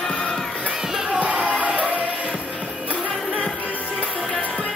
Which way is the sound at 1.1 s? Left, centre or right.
Right.